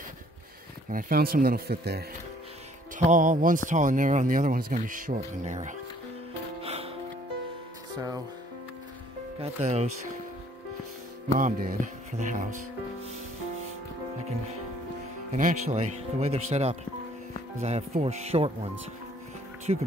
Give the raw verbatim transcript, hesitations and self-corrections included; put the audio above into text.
And I found some that'll fit there. Tall, one's tall and narrow, and the other one's gonna be short and narrow. So, got those. Mom did for the house. I can, and actually, the way they're set up is I have four short ones. Two can